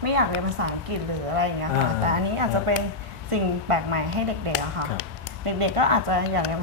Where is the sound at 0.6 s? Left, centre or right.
Right.